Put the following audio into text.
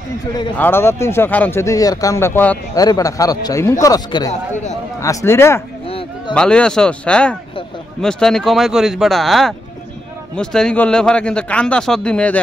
8300। কারণ যদি এর কান্দা কত আরে বেটা খারচ চাই মুখ করস করে আসলি রে, ভালোই আছস। হ্যাঁ, মুস্তানি কমাই করিস বেটা। হ্যাঁ, মুস্তানি করলে পরে কিন্তু কান্দা সব দি মেয়ে।